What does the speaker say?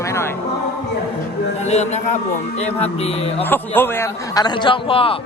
ไม่หน่อย อย่าลืมนะครับผมเอพักดี โอแมนอันนั้นช่องพ่อ